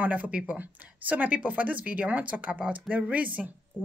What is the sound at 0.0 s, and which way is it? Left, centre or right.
Speech, right.